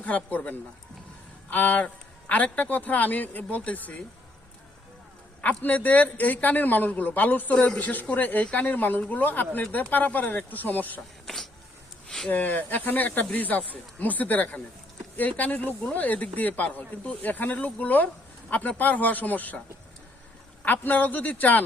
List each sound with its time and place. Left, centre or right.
0.3 s speech: left
5.4 s speech: left
12.0 s a sound: centre
12.3 s speech: left
20.7 s speech: left